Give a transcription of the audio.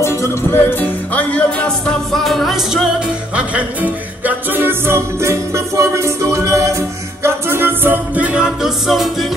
To the plate, I hear Rastafari straight. I can got to do something before it's too late. Got to do something and do something.